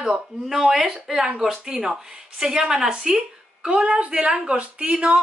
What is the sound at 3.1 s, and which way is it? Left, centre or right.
A woman's voice, right.